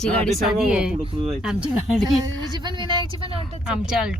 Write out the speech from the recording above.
गाडी साधी आहे, आमची गाडी ह्याची पण, विनायकची पण ऑटोच. आमच्या.